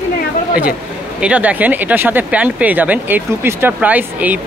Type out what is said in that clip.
এই যে এটা দেখেন, এটার সাথে প্যান্ট পেয়ে যাবেন। এই টু পিসটার প্রাইস এই